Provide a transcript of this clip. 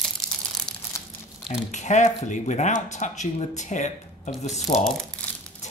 And carefully, without touching the tip of the swab,